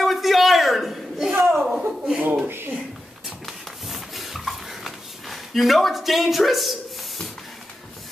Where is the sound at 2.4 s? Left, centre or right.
Right.